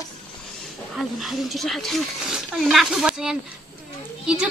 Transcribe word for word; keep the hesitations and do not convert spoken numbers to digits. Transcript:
हाल्दैन हाल्दैन, छिटो हाल्छु। अनि नाच्नुपर्छ यहाँ। इज्जत।